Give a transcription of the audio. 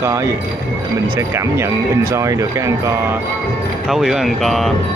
Gì mình sẽ cảm nhận, enjoy được cái Angkor, thấu hiểu Angkor.